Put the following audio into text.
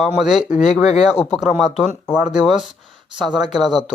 गावामध्ये वेगवेगळ्या उपक्रमातून वाढदिवस साजरा केला जातो.